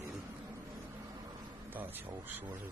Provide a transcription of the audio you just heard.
大桥说是。